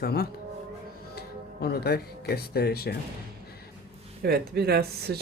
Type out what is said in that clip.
Zaman onu da göstereceğim. Evet, biraz sıcak.